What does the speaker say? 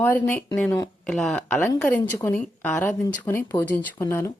వారిని నేను ఇలా అలంకరించుకుని ఆరాధించుకుని పూజించుకున్నాను.